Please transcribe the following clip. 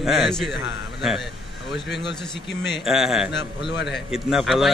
हाँ, मतलब वेस्ट बंगाल से सिक्किम में इतना फॉलोअर है। इतना फॉलोअर।